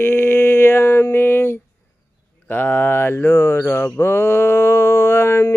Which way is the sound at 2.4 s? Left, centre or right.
Left.